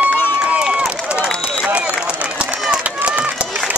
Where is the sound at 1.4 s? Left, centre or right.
Right.